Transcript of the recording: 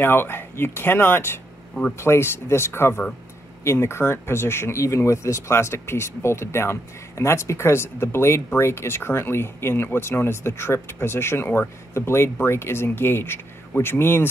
Now, you cannot replace this cover in the current position, even with this plastic piece bolted down. And that's because the blade brake is currently in what's known as the tripped position, or the blade brake is engaged, which means